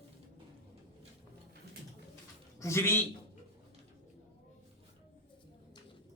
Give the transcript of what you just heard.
92.